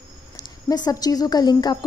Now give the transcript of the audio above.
मैं सब चीज़ों का लिंक आपको